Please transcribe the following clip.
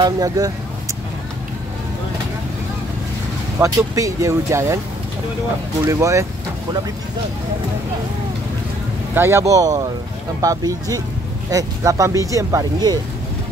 Niaga. Waktu peak dia hujan kan. Apa boleh buat eh. Kau nak beli pizza. Kaya bol 4 biji, eh 8 biji RM4.